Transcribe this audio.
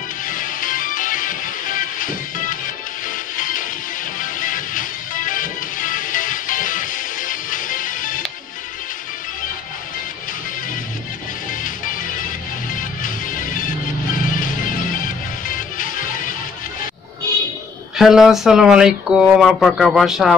Halo, assalamualaikum, apa kabar?